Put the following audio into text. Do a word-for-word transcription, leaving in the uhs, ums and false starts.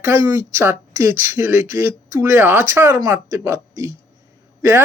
একাই ওই চারটে ছেলেকে তুলে আছাড় মারতে পারতি।